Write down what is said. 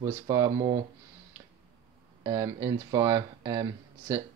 Was far more into fire.